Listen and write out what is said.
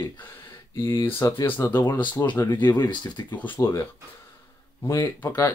И, соответственно, довольно сложно людей вывести в таких условиях. Мы пока